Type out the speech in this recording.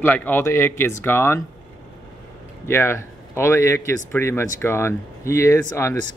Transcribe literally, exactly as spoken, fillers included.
Like all the ick is gone. Yeah, all the ick is pretty much gone. He is on the